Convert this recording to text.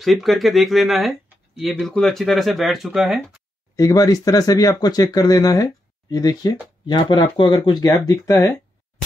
Flip करके देख लेना है, ये बिल्कुल अच्छी तरह से बैठ चुका है। एक बार इस तरह से भी आपको चेक कर लेना है। ये देखिए, यहाँ पर आपको अगर कुछ गैप दिखता है।